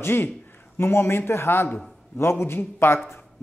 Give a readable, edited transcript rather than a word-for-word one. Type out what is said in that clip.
No momento errado, logo de impacto.